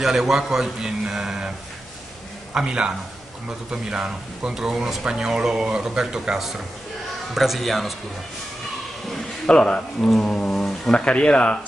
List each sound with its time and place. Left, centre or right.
0.0 s speech: centre
2.5 s speech: centre
9.1 s speech: centre
10.2 s a sound: centre
10.6 s speech: centre